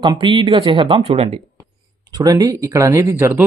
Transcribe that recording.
కంప్లీట్గా చేసేద్దాం. చూడండి ఇక్కడ అనేది.